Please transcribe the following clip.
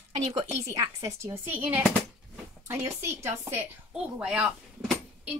And you've got easy access to your seat unit, and your seat does sit all the way up into